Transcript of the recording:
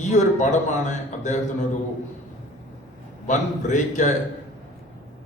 ഈ ഒരു പടമാണ് അദ്ദേഹത്തിനൊരു വൻ ബ്രേക്ക്.